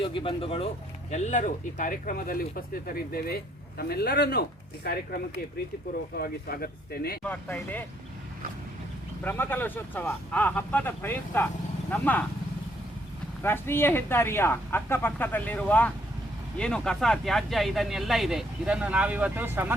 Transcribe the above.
ಉದ್ಯೋಗಿ ಬಂಧುಗಳು ಎಲ್ಲರೂ ಈ ಕಾರ್ಯಕ್ರಮದಲ್ಲಿ ಉಪಸ್ಥಿತರಿದ್ದೇವೆ. ತಮ್ಮೆಲ್ಲರನ್ನೂ ಈ ಕಾರ್ಯಕ್ರಮಕ್ಕೆ ಪ್ರೀತಿಪೂರ್ವಕವಾಗಿ ಸ್ವಾಗತಿಸ್ತೇನೆ. ಆಗ್ತಾ ಇದೆ ಬ್ರಹ್ಮಕಲಶೋತ್ಸವ. ಆ ಹಬ್ಬದ ಪ್ರಯುಕ್ತ ನಮ್ಮ ರಾಷ್ಟ್ರೀಯ ಹೆದ್ದಾರಿಯ ಅಕ್ಕಪಕ್ಕದಲ್ಲಿರುವ ಏನು ಕಸ ತ್ಯಾಜ್ಯ ಇದನ್ನೆಲ್ಲ ಇದೆ, ಇದನ್ನು ನಾವಿವತ್ತು ಶ್ರಮ.